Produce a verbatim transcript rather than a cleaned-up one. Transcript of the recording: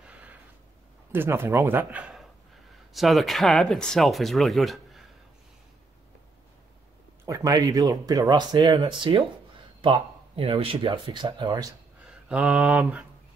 There's nothing wrong with that. So the cab itself is really good. Like maybe a bit of, bit of rust there in that seal, but you know, we should be able to fix that, no worries. Um,